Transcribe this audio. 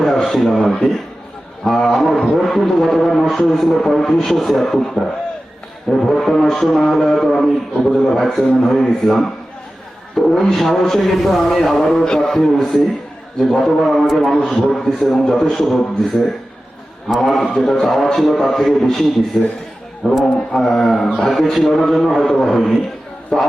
আসছিলাম আর কি। আর আমার ভোট কিন্তু গতবার নষ্ট হয়েছিল 3576টা। এই ভোটটা নষ্ট না হলে হয়তো আমি উপজেলা ভাইস চেয়ারম্যান হয়ে গেছিলাম। তো ওই সাহসে কিন্তু আমি আবারও প্রার্থী হয়েছি যে গতবার আমাকে মানুষ ভোট দিছে এবং যথেষ্ট ভোট দিছে, আমার যেটা চাওয়া ছিল তার থেকে বেশি দিছে এবং ভাগ্যে ছিল না জন্য হয়তো বা হয়নি। তো।